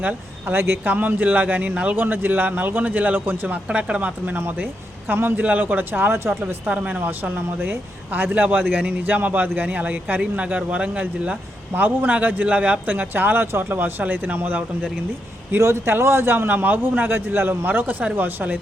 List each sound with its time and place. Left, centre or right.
0.0 s speech: right
0.5 s speech: right
0.9 s a man's voice: right
2.0 s a man's voice: right
6.4 s a man's voice: right
15.5 s a man's voice: right